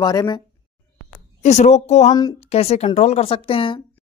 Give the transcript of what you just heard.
बारे में, इस रोग को हम कैसे कंट्रोल कर सकते हैं।